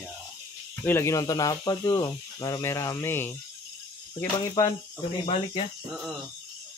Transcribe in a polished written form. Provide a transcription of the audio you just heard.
Wih, lagi nonton apa tuh? Rame-rame. Oke Bang Ipan, kami balik ya.